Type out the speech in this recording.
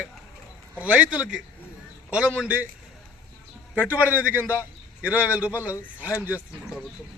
రైతులకి పొలం ఉండి పెట్టుబడి నిధి కింద 20,000 రూపాయలు సహాయం చేస్తుంది ప్రభుత్వం.